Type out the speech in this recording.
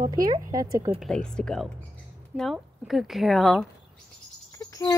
Up here? That's a good place to go. No? Good girl. Good girl.